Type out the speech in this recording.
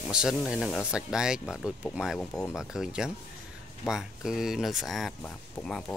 ម៉ាស៊ីនហើយនឹងសាច់ដែកបាទដូចពុកម៉ែបងប្អូនបាទឃើញអញ្ចឹងបាទគឺនៅស្អាតបាទពុកម៉ែបងប្អូន។